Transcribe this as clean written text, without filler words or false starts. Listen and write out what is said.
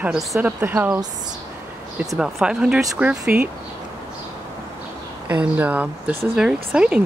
How to set up the house. It's about 500 square feet, and this is very exciting.